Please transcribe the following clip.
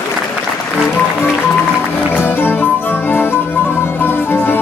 (no speech)